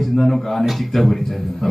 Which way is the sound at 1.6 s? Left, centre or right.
Centre.